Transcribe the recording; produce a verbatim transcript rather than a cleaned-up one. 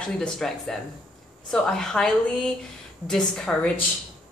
Actually distracts them. So I highly discourage.